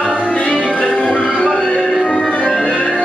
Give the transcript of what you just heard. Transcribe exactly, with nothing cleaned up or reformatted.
Ni te culparé.